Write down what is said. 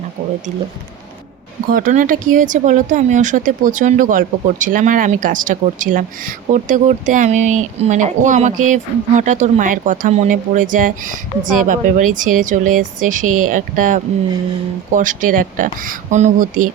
করে দিল। ঘটনাটা কী হয়েছে বলো তো, আমি ওর সাথে প্রচণ্ড গল্প করছিলাম আর আমি কাজটা করছিলাম। করতে করতে আমি মানে ও আমাকে হঠাৎ ওর মায়ের কথা মনে পড়ে যায় যে বাপের বাড়ি ছেড়ে চলে এসছে, সে একটা কষ্টের একটা অনুভূতি।